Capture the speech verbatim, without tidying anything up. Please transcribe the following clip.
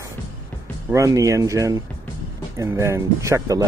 Run the engine, and then check the level.